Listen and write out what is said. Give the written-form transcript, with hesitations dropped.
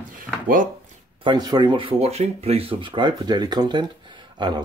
Well, thanks very much for watching. Please subscribe for daily content, and I'll